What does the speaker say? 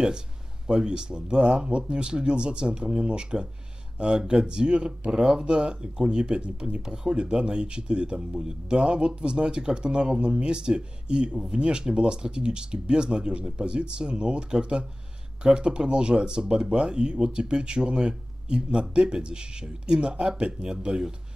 Повисло. Да, вот не уследил за центром немножко. Гадир, правда, конь Е5 не проходит, да, на Е4 там будет. Да, вот вы знаете, как-то на ровном месте и внешне была стратегически безнадежная позиция, но вот как-то продолжается борьба, и вот теперь черные и на d5 защищают, и на а5 не отдают.